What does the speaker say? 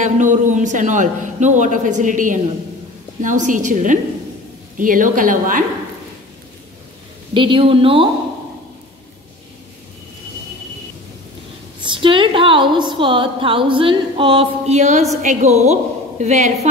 Have no rooms and all, no water facility and all. Now see children, yellow color one. Did you know? Stilt house for thousands of years ago were